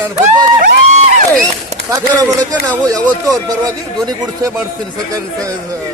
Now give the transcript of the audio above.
ನಾನು ಬದ್ಧವಾಗಿ ಸಹಕಾರ ಮಾಡೋಕ್ಕೆ ನಾವು ಯಾವತ್ತೂ ಅವ್ರ ಪರವಾಗಿ ಧ್ವನಿಗೂಡಿಸೇ ಮಾಡಿಸ್ತೀನಿ ಸರ್ಕಾರಿ.